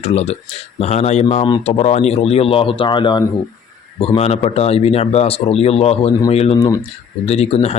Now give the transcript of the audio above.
മഹാനായ ഇമാം ത്വബറാനി റളിയല്ലാഹു തആല അൻഹു ബഹുമാനപ്പെട്ട ഇബ്നു അബ്ബാസ് റളിയല്ലാഹു അൻഹുമയിൽ നിന്നും ഉദ്ധരിക്കുന്ന.